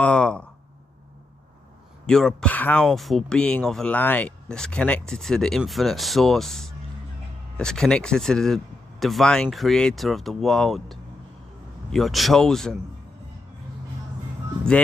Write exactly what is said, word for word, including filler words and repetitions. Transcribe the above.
Are. You're a powerful being of light that's connected to the infinite source, that's connected to the divine creator of the world. You're chosen.